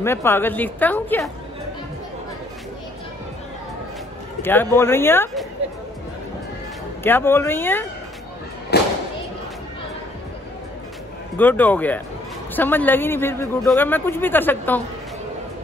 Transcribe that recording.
मैं पागल लिखता हूँ क्या? क्या बोल रही हैं आप? क्या बोल रही हैं? गुड हो गया, समझ लगी नहीं फिर भी गुड हो गया। मैं कुछ भी कर सकता हूँ।